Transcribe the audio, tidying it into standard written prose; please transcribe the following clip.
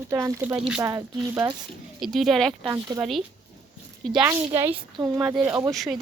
আনতে পারি বা গিরিবাজ, এই দুইটার একটা আনতে পারি। জানি গাইস, তোমাদের অবশ্যই।